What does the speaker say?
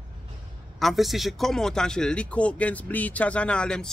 And fi see she come out and she lick out against bleachers and all dem.